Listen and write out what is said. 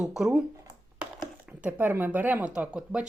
Цукру. Тепер ми беремо так, от, бачите,